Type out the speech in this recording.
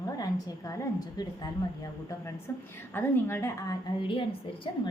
ഒരു 5.25 5 എടുത്താൽ മതിയാകും കേട്ടോ ഫ്രണ്ട്സ്. അത് നിങ്ങളുടെ ഐഡിയ അനുസരിച്ച് നിങ്ങൾ.